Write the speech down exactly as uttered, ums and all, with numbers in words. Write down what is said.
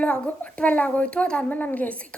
ಆಗೋ ಟ್ವೆಲ್ ಆಗೋಯ್ತು. ಅದಾದಮೇಲೆ ನನಗೆ ಸಿಕ್ಕ.